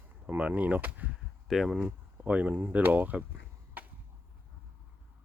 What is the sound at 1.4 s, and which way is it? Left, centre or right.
Speech, centre.